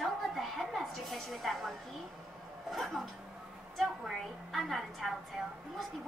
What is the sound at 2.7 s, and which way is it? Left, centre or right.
Speech, centre.